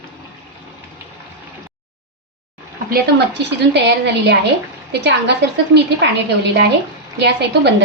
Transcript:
आपली आता मच्छी शिजून तयार झालेली आहे. त्याच्या अंगासरसच मी इथे पाणी ठेवलेलं आहे. गॅस आहे तो बंद.